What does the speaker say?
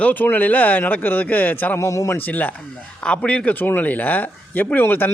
ஏதோ சூழ்நிலையில் நடக்கிறதுக்கு சிரமம், மூமெண்ட்ஸ் இல்லை. அப்படி இருக்க சூழ்நிலையில் எப்படி உங்கள்